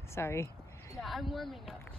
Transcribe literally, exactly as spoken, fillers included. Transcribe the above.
Sorry. Yeah, I'm warming up.